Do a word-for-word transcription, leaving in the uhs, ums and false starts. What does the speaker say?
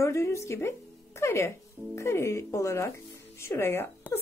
Gördüğünüz gibi kare, kare olarak şuraya.